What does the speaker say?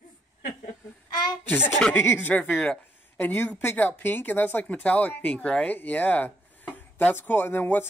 Just kidding. He's trying to figure it out. And you picked out pink, and that's like metallic pink, right? Yeah. That's cool. And then what's